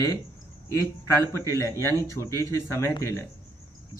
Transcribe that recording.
एक कल्प के लिए यानी छोटे से समय के लिए।